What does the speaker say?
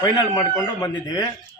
Final ಮಾಡಿಕೊಂಡು ಬಂದಿದ್ದೀವಿ.